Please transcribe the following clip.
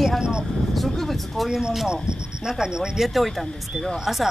植物こういうものを中に入れておいたんですけど、朝。